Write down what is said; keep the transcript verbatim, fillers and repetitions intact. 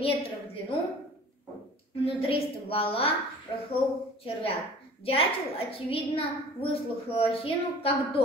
Метров в длину. Внутри ствола прошел червяк. Дятел, очевидно, выслушал осину как.